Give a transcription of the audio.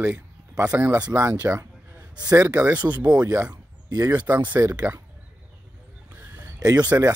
Pasan en las lanchas cerca de sus boyas y ellos están cerca. Ellos se le